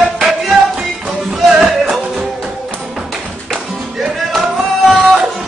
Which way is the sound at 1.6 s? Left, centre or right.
Centre.